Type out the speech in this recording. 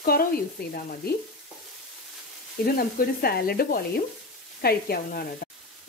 കുറവ് യൂസ് ചെയ്താൽ മതി. ഇത് നമുക്കൊരു സാലഡ് പോലെയും കഴിക്കാവുന്നതാണ് കേട്ടോ.